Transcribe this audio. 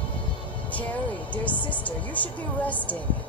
Carrie, dear sister, you should be resting.